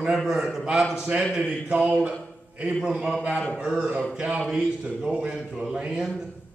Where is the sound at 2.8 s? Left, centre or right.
Centre.